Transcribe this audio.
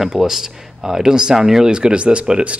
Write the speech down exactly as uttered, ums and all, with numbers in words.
Simplest. Uh, it doesn't sound nearly as good as this, but it's